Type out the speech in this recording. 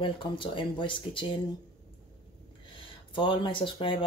Welcome to MBoy's Kitchen. For all my subscribers.